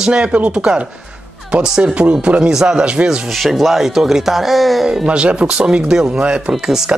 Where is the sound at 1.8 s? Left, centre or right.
Right.